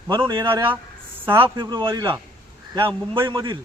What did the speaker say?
म्हणून येणाऱ्या 6 फेब्रुवारीला या मुंबईमधील.